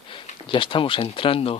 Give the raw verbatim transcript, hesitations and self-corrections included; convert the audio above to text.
Ya estamos entrando.